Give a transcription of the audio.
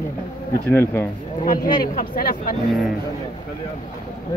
200,000. خليها لي ب 5000.